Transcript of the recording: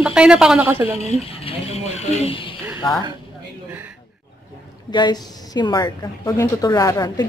Kaya na pa ako nakasalamin. Ha? Guys, si Mark. Huwag niyong tutularan.